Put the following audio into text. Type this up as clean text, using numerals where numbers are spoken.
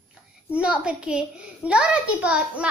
No, perché loro ti portano, ma